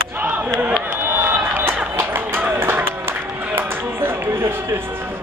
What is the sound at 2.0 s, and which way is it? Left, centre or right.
Run, right.